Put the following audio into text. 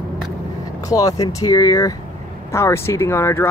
Cloth interior, power seating on our